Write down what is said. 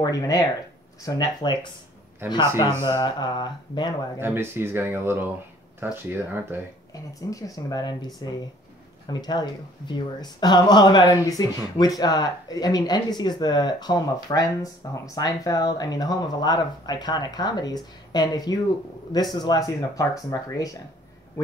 It even aired. So Netflix hopped on the bandwagon. NBC's getting a little touchy, aren't they? And it's interesting about NBC. Let me tell you, viewers, all about NBC, which, I mean, NBC is the home of Friends, the home of Seinfeld, I mean, the home of a lot of iconic comedies. And this is the last season of Parks and Recreation.